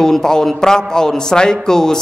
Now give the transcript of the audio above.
ូនប្អូនប្រុសប្អូនស្រីគូ។